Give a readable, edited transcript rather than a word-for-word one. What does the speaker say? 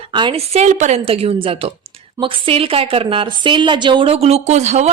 आणि सेलपर्यंत घेऊन जातो. मग सेल काय करणार? सेलला जेवढं ग्लुकोज हवं.